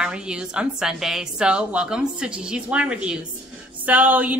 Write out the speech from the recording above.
Reviews on Sunday. So welcome to Gigi's Wine Reviews. So you